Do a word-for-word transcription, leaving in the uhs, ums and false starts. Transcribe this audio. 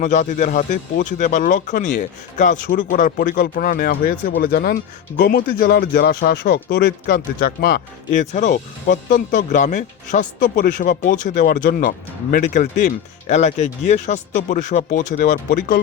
জনজাতিদের হাতে পৌঁছে দেবার লক্ষ্য নিয়ে কাজ শুরু করার পরিকল্পনা নেওয়া হয়েছে বলে জানান গোমতী জেলার জেলা শাসক তড়িৎকান্তি চাকমা। এছাড়াও প্রত্যন্ত গ্রামে স্বাস্থ্য পরিষেবা পৌঁছে দেওয়ার জন্য মেডিকেল টিম এলাকায় গিয়ে স্বাস্থ্য পরিষেবা পৌঁছে দেওয়ার পরিকল্পনা।